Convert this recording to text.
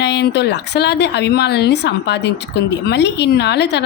అభినయంతో లక్షలాది అభిమానుల్ని సంపాదించుకుంది. మళ్ళీ ఇన్నాళ్ల.